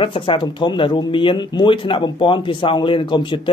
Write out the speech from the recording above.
រិតសិក្សាធំៗដែលរួមមានមួយថ្នាក់បំប៉នភាសាអង់គ្លេសនិងកុំព្យូទ័រ។